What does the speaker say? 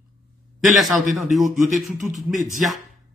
Se lè sa yo te tande yo, yo te sou tout medya.